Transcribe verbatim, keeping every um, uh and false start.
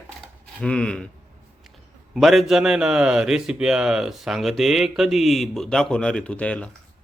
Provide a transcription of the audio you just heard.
हम्म. बरेच जण आहे ना रेसिपी सांगते, कधी ब- दाखवणार आहे तू त्याला?